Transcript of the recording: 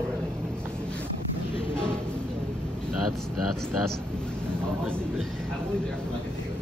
That's.